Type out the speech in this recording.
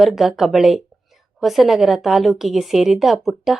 ಸ್ವರ್ಗ ಕಬಳೆ. ಹೊಸನಗರ ತಾಲೂಕಿಗೆ ಸೇರಿದ ಪುಟ್ಟ.